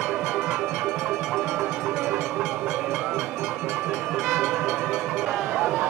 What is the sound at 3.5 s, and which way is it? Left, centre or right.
Train, right.